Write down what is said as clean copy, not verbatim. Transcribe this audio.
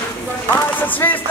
Aa, sa zvezda.